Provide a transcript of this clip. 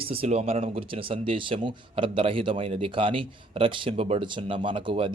శిలువ మరణం గురించిన సందేశము అర్ధరహితమైనది, కానీ రక్షింపబడుచున్న మనకు అది.